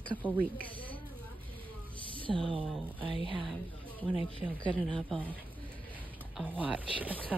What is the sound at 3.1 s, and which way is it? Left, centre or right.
Speech, centre.